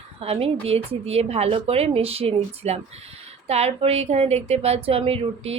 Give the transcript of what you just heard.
আমি দিয়েছি, দিয়ে ভালো করে মিশিয়ে নিচ্ছিলাম। তারপরে এখানে দেখতে পাচ্ছ আমি রুটি।